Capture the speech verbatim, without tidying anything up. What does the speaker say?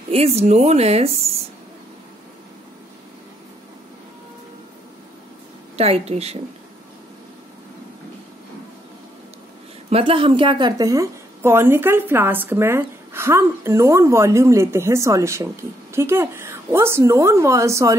Is known as titration. मतलब हम क्या करते हैं, कॉनिकल फ्लास्क में हम नोन वॉल्यूम लेते हैं सॉल्यूशन की, ठीक है। उस नोन।